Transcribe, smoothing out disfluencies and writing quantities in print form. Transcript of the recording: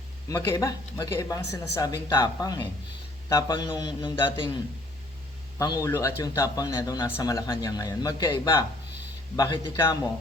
Magkaiba. Magkaiba ang sinasabing tapang eh. Tapang nung dating Pangulo at yung tapang na itong nasa Malacanang ngayon. Magkaiba. Bakit ikamo?